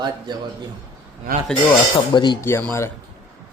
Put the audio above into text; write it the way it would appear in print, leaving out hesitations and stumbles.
વાત જવા દો. હાથ જો આખા બરી ગયા મારા.